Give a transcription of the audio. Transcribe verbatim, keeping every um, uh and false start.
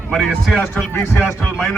మరి S C hostel, B C hostel, minor.